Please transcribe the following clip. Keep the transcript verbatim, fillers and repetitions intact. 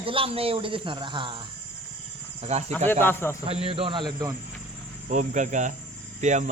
ते लांब नाही एवढे दिसणार हा. काशी काका. असं असं. खाली दोन आले, दोन. ओम काका, पी एम.